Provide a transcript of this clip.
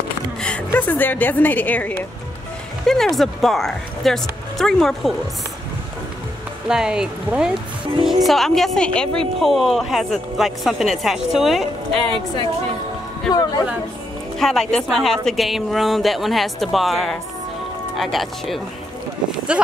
This is their designated area. Then there's a bar. There's 3 more pools. Like, what? So I'm guessing every pool has something attached to it. Exactly. Every pool has. How like this one has the game room, that one has the bar. Yes. I got you. This